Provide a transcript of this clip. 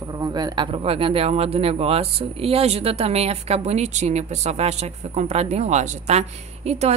A propaganda é a alma do negócio e ajuda também a ficar bonitinho, né? O pessoal vai achar que foi comprado em loja, tá? Então é